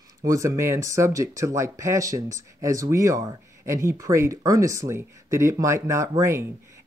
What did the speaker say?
was a man subject to like passions as we are, and he prayed earnestly that it might not rain.